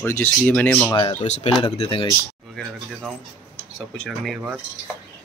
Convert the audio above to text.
और जिसलिए मैंने मंगाया। तो इसे पहले रख देते हैं गाइस, वगैरह रख देता हूँ। सब कुछ रखने के बाद।